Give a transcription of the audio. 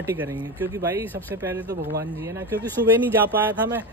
ही करेंगे, क्योंकि भाई सबसे पहले तो भगवान जी है ना, क्योंकि सुबह नहीं जा पाया था मैं।